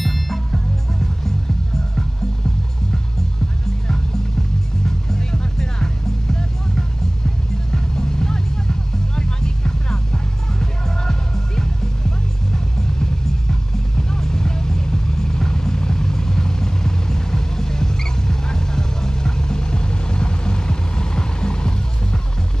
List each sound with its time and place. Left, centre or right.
0.0 s music: centre
4.8 s music: centre
7.7 s music: left